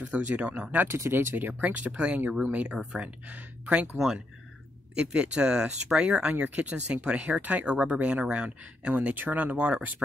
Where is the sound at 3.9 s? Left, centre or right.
Centre.